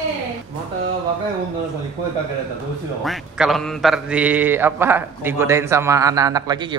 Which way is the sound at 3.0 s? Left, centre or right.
Centre.